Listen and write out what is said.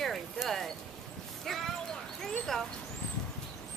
Very good. Here you go.